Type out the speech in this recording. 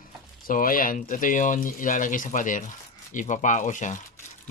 So ayan, ito yung ilalagay sa pader. Ipapako siya.